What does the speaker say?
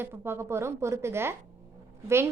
இப்போ பார்க்க போகிறோம். பொறுத்துக.